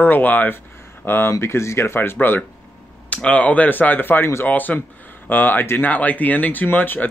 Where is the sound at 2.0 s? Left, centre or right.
Left.